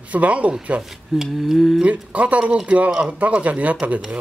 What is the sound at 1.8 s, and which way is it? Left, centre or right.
Speech, right.